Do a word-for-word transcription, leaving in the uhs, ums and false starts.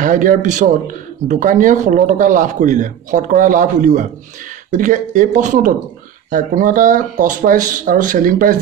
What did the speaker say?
ৰেহাই দিয়াৰ পিছত দোকানীয়ে ষোল্ল টকা লাভ কৰিলে, শতকৰা লাভ উলিওৱা। গতিকে এই প্ৰশ্নটোত কোনো এটা কষ্ট প্ৰাইচ আৰু চেলিং প্ৰাইচ।